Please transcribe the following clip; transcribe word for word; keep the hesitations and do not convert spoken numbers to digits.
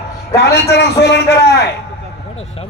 कालीचरण सोलनकर आहे.